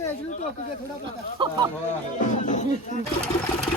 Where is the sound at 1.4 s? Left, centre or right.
Centre.